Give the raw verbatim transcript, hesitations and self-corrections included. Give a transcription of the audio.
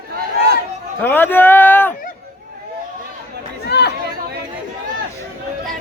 થવા દે.